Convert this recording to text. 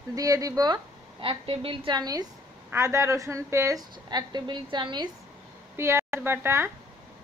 দিয়ে দিব 1 টেবিল চামচ আদা রসুন পেস্ট, 1 টেবিল চামচ পেঁয়াজ বাটা।